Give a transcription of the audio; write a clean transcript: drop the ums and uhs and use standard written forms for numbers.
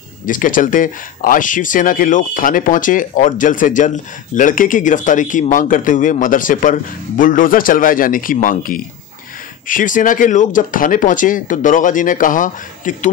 जिसके चलते आज शिवसेना के लोग थाने पहुंचे और जल्द से जल्द लड़के की गिरफ्तारी की मांग करते हुए मदरसे पर बुलडोजर चलवाए जाने की मांग की। शिवसेना के लोग जब थाने पहुंचे तो दरोगा जी ने कहा कि तुम